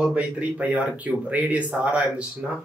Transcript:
4/3 pi r cube. Radius ஆரா இருந்துச்சுன்னா.